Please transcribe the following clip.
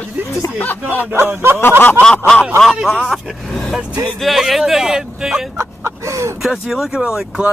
You need to say no, no, no. Do it again, do it again, do it again. Chris, you look a bit like Clive.